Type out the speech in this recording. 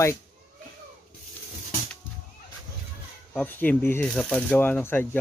Bike. Pops Jim busy sa paggawa ng side.